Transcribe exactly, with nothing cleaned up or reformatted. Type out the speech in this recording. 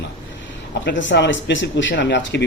না। আপনার কাছে স্যার আমার স্পেসিফিক কোশ্চেন, আমি আজকে।